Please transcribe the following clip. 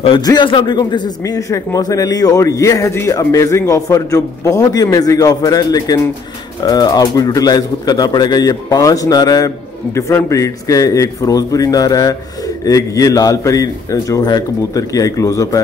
जी अस्सलाम वालेकुम, this is me Sheikh Mohsin Ali और ये है जी अमेजिंग ऑफर, जो बहुत ही अमेजिंग ऑफर है, लेकिन आपको यूटिलाइज खुद करना पड़ेगा। ये 5 नारा है डिफरेंट ब्रीड्स के, एक फिरोजपुरी नारा है, एक ये लाल परी जो है कबूतर की आई क्लोजअप है।